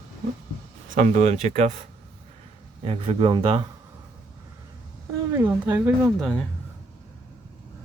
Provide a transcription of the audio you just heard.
Sam byłem ciekaw, jak wygląda. No, wygląda jak wygląda, nie?